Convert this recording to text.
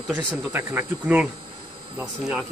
Protože jsem to tak naťuknul, dal jsem nějaký.